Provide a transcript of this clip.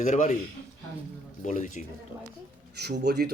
এদের বাড়ি বলে দিচ্ছি। শুভজিৎ।